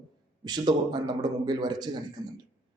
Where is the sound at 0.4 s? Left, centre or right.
Centre.